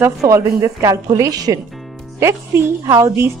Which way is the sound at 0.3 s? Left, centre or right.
Right.